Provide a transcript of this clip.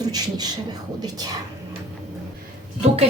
Зручніше виходить. Доки